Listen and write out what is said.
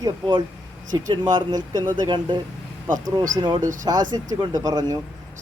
നോക്കിയപ്പോൾ ശിഷ്യന്മാർ നിൽക്കുന്നത് കണ്ട് പത്രോസിനോട് ശാസിച്ചുകൊണ്ട് പറഞ്ഞു,